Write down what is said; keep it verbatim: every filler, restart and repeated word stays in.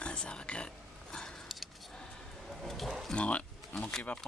Let's have a go. Alright, I'll give up.